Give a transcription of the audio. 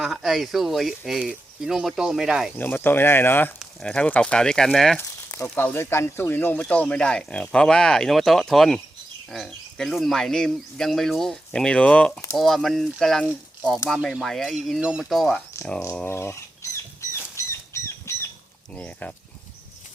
ไอ้สู้ไอ้อิโนโมโตะไม่ได้ อิโนโมโตะไม่ได้เนาะถ้าเก่าๆด้วยกันนะ เก่าๆด้วยกันสู้อิโนโมโตะไม่ได้ เพราะว่าอิโนโมโตะทน เออแต่รุ่นใหม่นี่ยังไม่รู้ ยังไม่รู้ เพราะว่ามันกำลังออกมาใหม่ๆไอ้อิโนโมโตะอะ อ๋อ นี่ครับ